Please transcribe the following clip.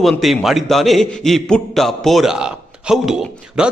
ಮಾಡಿದ್ದಾನೆ ಈ ಪುಟ್ಟ ಪೋರ. ಹೌದು.